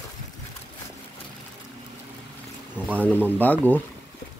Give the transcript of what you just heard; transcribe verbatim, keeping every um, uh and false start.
Mukha naman bago.